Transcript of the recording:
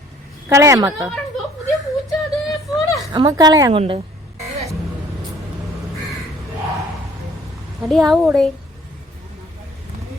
കളയാം അമ്മക്ക്. അമ്മ കളയാം കൊണ്ട് അടിയാവൂടെ.